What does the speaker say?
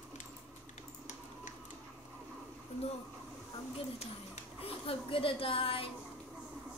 No, I'm gonna die. I'm gonna die.